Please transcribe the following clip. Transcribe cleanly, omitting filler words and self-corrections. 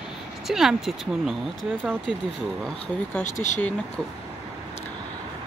צילמתי תמונות והעברתי דיווח וביקשתי שינקו.